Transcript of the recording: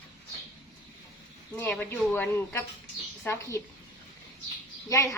แม่พัดอยู่อันกับสาวขีด ยาย